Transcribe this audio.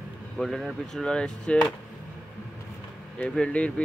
গোল্ডেনের পিছনে এসছে, এফএলডির।